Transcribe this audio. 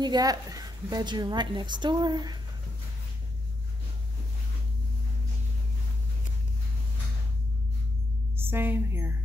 You got bedroom right next door. Same here.